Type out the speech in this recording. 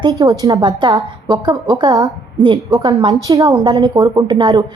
వచ్చిన భర్త ఒక ఒక ఒక మంచిగా ఉండాలని కోరుకుంటున్నారు.